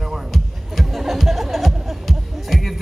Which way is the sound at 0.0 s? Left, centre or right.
Centre.